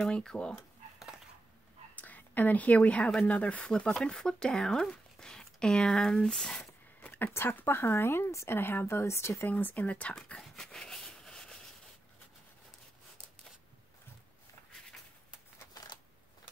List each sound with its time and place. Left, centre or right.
0.0 s speech: centre
0.9 s a sound: centre
2.0 s a woman's voice: left
7.3 s speech: left
9.5 s speech: left
10.2 s a sound: centre